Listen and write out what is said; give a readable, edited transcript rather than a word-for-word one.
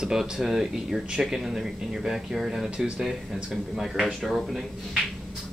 About to eat your chicken in your backyard on a Tuesday, and it's going to be my garage door opening.